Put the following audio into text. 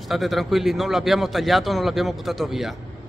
State tranquilli, non l'abbiamo tagliato, non l'abbiamo buttato via.